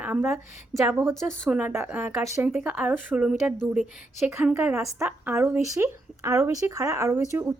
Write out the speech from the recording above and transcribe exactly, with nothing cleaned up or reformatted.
আমরা যাব হচ্ছে সোনাডা কার্শিয়াং থেকে আরও ষোলো মিটার দূরে। সেখানকার রাস্তা আরও বেশি আরও বেশি খাড়া, আরও বেশি।